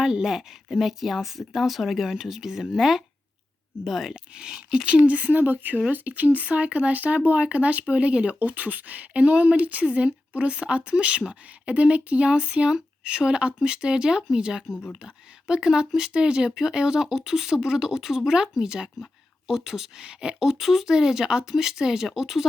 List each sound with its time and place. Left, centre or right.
0.0 s speech: centre
4.1 s speech: right
4.9 s speech: right; by 22.4 s centre